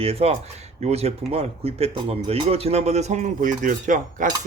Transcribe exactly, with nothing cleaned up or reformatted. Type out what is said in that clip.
위해서 이 제품을 구입했던 겁니다. 이거 지난번에 성능 보여드렸죠? 가스.